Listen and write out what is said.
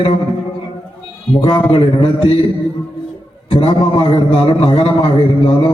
முகாம்களை நடத்தி கிராமமாக இருந்தாலும் நகரமாக இருந்தாலும்.